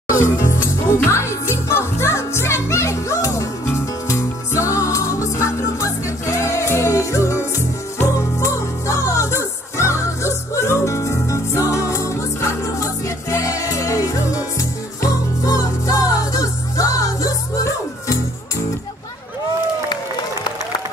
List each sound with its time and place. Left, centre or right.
0.2 s music: left
8.4 s music: left
19.9 s applause: left